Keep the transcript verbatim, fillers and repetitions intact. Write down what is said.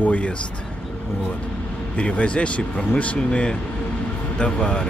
Поезд, вот, перевозящий промышленные товары.